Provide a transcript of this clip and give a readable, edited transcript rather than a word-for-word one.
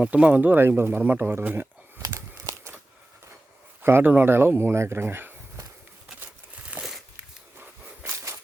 மொத்தமாக வந்து ஒரு 50 மரமாட்டம் வருதுங்க. காட்டினோட அளவு 3 ஏக்கருங்க.